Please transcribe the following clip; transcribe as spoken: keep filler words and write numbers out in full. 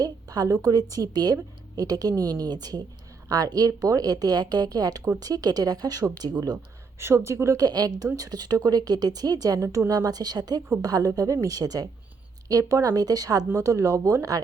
ভালো করে চিপে এটাকে নিয়ে নিয়েছি। আর এরপর এতে একে একে অ্যাড করছি কেটে রাখা সবজিগুলো। সবজিগুলোকে একদম ছোট ছোট করে কেটেছি যেন টুনা মাছের সাথে খুব ভালোভাবে মিশে যায়। এরপর আমি এতে স্বাদ মতো লবণ আর